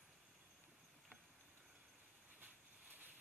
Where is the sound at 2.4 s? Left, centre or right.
Right.